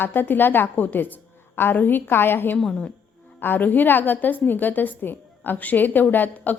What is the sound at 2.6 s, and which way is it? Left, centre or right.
Speech, centre.